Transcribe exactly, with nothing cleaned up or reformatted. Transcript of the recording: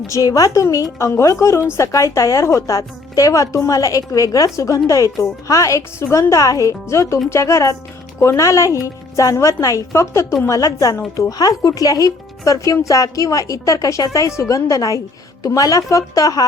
जेव्हा तुम्ही अंघोळ करून सकाळी तयार होतात तेव्हा तुम्हाला एक वेगळा सुगंध येतो. हा एक सुगंध आहे जो तुमच्या घरात कोणालाही जाणवत नाही, फक्त तुम्हालाच जाणवतो. हा कुठल्याही परफ्यूमचा किंवा इतर कशाचाही सुगंध नाही. तुम्हाला फक्त हा.